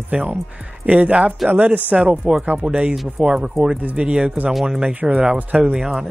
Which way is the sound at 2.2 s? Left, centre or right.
Centre.